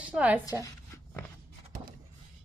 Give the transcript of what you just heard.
Знайшлася.